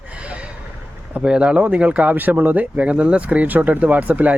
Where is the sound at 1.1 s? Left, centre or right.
Centre.